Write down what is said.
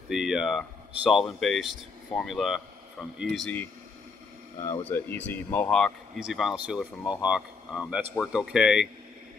The solvent-based formula from Easy, was an Easy Mohawk, Easy Vinyl Sealer from Mohawk. That's worked okay.